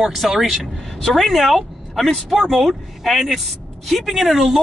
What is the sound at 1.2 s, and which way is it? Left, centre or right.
Speech, centre.